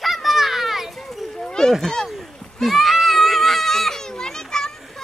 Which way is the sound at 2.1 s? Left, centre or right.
Centre.